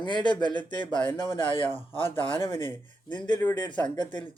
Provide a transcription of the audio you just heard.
അങ്ങയുടെ ബലത്തെ ഭയന്നവനായ ആ ദാനവനെ നിന്ദിതരുടെ സംഘത്തിൽ